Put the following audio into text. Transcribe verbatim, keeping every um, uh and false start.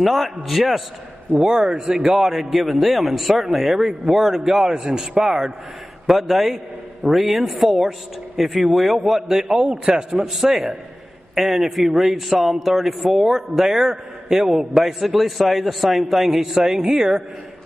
Not just words that God had given them, and certainly every word of God is inspired, but they reinforced, if you will, what the Old Testament said. And if you read Psalm thirty-four there, it will basically say the same thing he's saying here.